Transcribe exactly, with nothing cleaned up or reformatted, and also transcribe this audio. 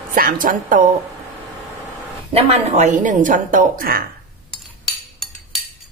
สามช้อนโต๊ะ น้ำมันหอยหนึ่งช้อนโต๊ะค่ะ